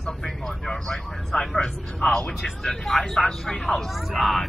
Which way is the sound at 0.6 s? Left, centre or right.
Centre.